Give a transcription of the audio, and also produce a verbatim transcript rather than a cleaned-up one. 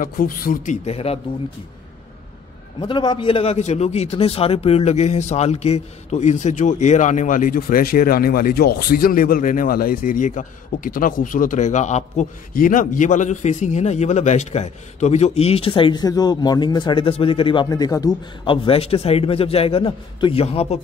खूबसूरती देहरादून की, मतलब आप ये लगा के चलो कि इतने सारे पेड़ लगे हैं साल के, तो इनसे जो एयर आने वाली, जो फ्रेश एयर आने वाली, जो ऑक्सीजन लेवल रहने वाला है इस एरिया का, वो कितना खूबसूरत रहेगा। आपको ये ना, ये वाला जो फेसिंग है ना, ये वाला वेस्ट का है। तो अभी जो ईस्ट साइड से जो मॉर्निंग में साढ़े दस बजे करीब आपने देखा धूप, अब वेस्ट साइड में जब जाएगा ना तो यहाँ पर।